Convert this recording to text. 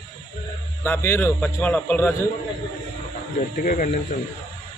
నా పేరు పచ్చిమాల అప్పలరాజు. గట్టిగా ఖండించండి.